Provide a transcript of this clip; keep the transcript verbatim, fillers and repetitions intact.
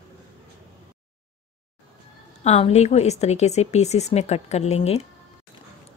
आंवले को इस तरीके से पीसेस में कट कर लेंगे।